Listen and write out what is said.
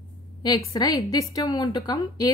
X, right? This term won't come. A.